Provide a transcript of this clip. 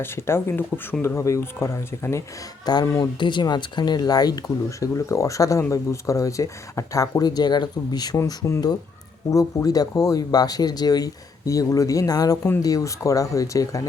সেটাও কিন্তু খুব সুন্দরভাবে ইউজ করা হয়েছে এখানে। তার মধ্যে যে মাঝখানের লাইটগুলো সেগুলোকে অসাধারণভাবে ইউজ করা হয়েছে। আর ঠাকুরের জায়গাটা তো ভীষণ সুন্দর, পুরোপুরি দেখো ওই বাঁশের যে ওই ইয়েগুলো দিয়ে নানা রকম দিয়ে ইউজ করা হয়েছে এখানে।